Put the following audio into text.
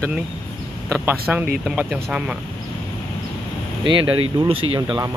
Nih terpasang di tempat yang sama. Ini yang dari dulu sih, yang udah lama.